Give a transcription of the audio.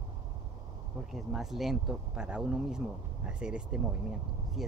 Porque es más lento para uno mismo hacer este movimiento. Si